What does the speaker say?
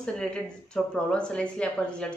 से रिलेटेड थोड़ा प्रॉब्लम चल रहा है, इसलिए आपका रिजल्ट।